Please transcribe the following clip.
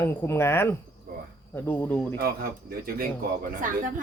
คุมงาน บ่ ดูดูดิ เอาครับ เดี๋ยวจะเร่งก่อก่อนนะ สามสะ